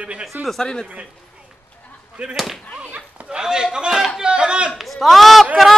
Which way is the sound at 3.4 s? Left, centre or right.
Centre.